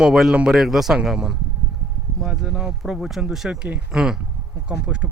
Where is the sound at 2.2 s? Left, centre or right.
Centre.